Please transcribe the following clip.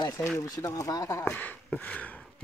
Essa aí eu vou te dar uma varada.